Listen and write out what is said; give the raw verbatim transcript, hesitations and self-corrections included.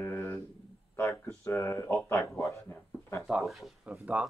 Tak, że o tak właśnie, w ten Tak, sposób. Prawda?